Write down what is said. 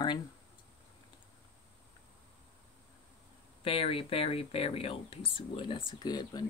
Very, very, very old piece of wood. That's a good one.